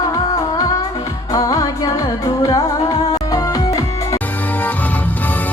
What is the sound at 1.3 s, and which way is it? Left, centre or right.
Music, left.